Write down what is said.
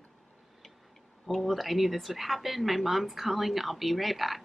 Hold, I knew this would happen. My mom's calling. I'll be right back.